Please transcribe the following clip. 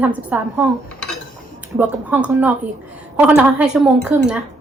ทำ13ห้อง บวกกับห้องข้างนอกอีก ห้องข้างนอกให้ชั่วโมงครึ่งนะ